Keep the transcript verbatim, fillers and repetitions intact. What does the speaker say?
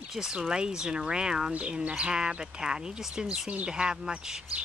Just lazing around in the habitat. He just didn't seem to have much.